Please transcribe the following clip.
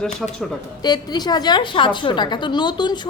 700 টাকা। 33,700 টাকা। তো নতুন।